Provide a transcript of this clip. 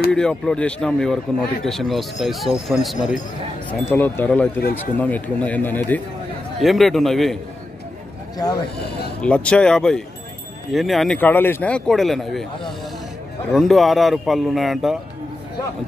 Video upload చేసినా మీ వరకు నోటిఫికేషన్గా వస్తాయి. సో ఫ్రెండ్స్, మరి సంతలో ధరలు అయితే తెలుసుకుందాం ఎట్లున్నాయి ఏందనేది. ఏం రేటు ఉన్నాయి? 1,50,000. ఎన్ని అన్ని కడలు వేసినాయా కోడలేనా ఇవి? రెండు 6-6 పళ్ళు ఉన్నాయంట.